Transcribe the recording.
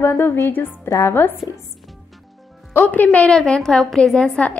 Gravando vídeos pra vocês. O primeiro evento é o Presença